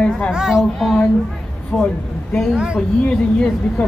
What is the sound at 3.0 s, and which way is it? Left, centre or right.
Speech, centre.